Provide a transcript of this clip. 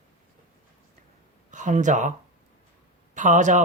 한자, 파자.